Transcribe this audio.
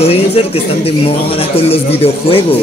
Influencers que están de moda con los videojuegos.